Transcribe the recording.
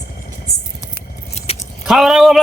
ખવડાવો.